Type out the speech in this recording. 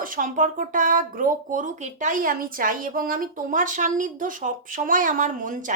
সম্পর্কটা গ্রো করুক এটাই আমি চাই, এবং আমি তোমার সান্নিধ্য সব সময় আমার মন চাই।